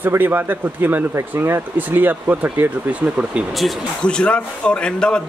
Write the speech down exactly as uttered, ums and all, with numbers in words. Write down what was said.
सबसे बड़ी बात है खुद की मैन्युफैक्चरिंग है, तो इसलिए आपको thirty eight rupees में कुर्ती मिलेगी। जी गुजरात और अहमदाबाद।